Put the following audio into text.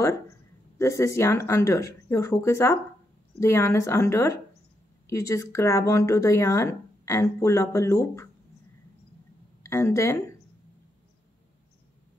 This is yarn under. Your hook is up, the yarn is under. You just grab onto the yarn and pull up a loop, and then